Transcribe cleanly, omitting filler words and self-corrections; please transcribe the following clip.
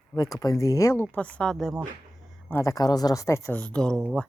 Викопаємо вейгелу, посадимо. Вона така розростеться здорова.